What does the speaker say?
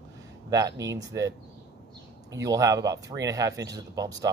That means that you'll have about 3.5 inches at the bump stop.